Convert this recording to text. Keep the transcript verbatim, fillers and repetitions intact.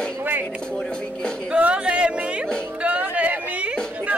Ouais. Do, ré, mi, do, ré, mi, do.